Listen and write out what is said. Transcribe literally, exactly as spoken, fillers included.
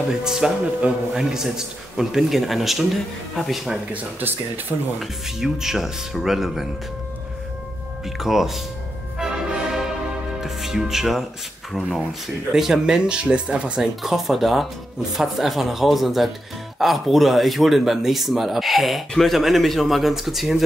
Habe zweihundert Euro eingesetzt und binnen einer Stunde habe ich mein gesamtes Geld verloren. The future is relevant because the future is pronouncing. Welcher Mensch lässt einfach seinen Koffer da und fatzt einfach nach Hause und sagt, ach Bruder, ich hol den beim nächsten Mal ab. Hä? Ich möchte am Ende mich noch mal ganz kurz hier hinsetzen.